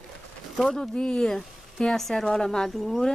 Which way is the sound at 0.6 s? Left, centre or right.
Centre.